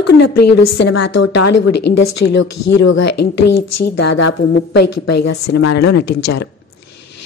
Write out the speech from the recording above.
కోరుకున్న ప్రియుడు సినిమాతో టాలీవుడ్ ఇండస్ట్రీలోకి హీరోగా ఎంట్రీ ఇచ్చి దాదాపు 30కి పైగా సినిమాలలో నటించారు.